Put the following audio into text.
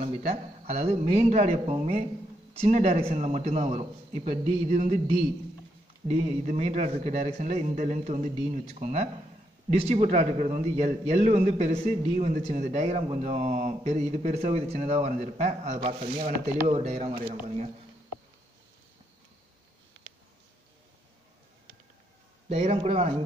கிளம்பிட்டேன். அதாவது main rod எப்போவுமே சின்ன டைரெக்ஷனில் மட்டும்தான் வரும். இப்போ டி, இது வந்து டி டி இது மெயின் ராட் இருக்க டைரெக்ஷனில் இந்த லென்த் வந்து டின்னு வச்சுக்கோங்க. டிஸ்ட்ரிபியூட்டர் ராட் இருக்கிறது வந்து எல், எல் வந்து பெருசு, டி வந்து சின்னது. டயக்ராம் கொஞ்சம் இது பெருசாகவும் இது சின்னதாக வரைஞ்சிருப்பேன், அதை பார்க்காதீங்க. வேணால் தெளிவாக ஒரு டயக்ராம் வரைகிறேன் பாருங்கள். டயக்ராம் கூட வேணாம்.